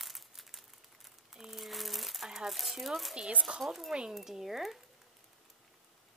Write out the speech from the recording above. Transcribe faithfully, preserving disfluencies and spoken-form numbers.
And I have two of these called Reindeer.